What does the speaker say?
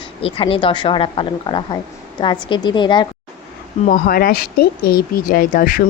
এখানে দশহরা পালন করা হয়। তো আজকের দিনে এরা মহারাষ্ট্রে এই বিজয়া দশমী।